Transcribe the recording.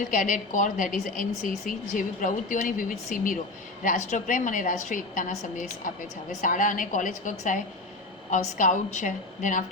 Cadet Corps, that is NCC, જેવી પ્રવૃત્તિઓની વિવિધ શિબિરો રાષ્ટ્રપ્રેમ અને રાષ્ટ્રીય એકતાના સંદેશ આપે છે. હવે શાળા અને કોલેજ કક્ષાએ સ્કાઉટ છે, ધેન.